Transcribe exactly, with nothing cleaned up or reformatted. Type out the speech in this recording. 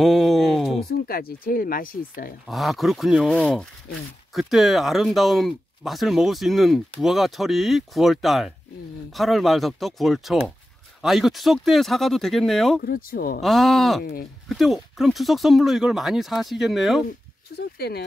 오. 중순까지 제일 맛이 있어요. 아, 그렇군요. 예. 그때 아름다운 맛을 먹을 수 있는 무화과철이 구월달, 예. 팔월 말서부터 구월 초. 아, 이거 추석 때 사가도 되겠네요? 그렇죠. 아, 예. 그때 그럼 추석 선물로 이걸 많이 사시겠네요? 그럼 추석 때는.